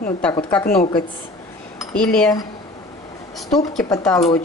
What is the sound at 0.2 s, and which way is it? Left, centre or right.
Speech, centre.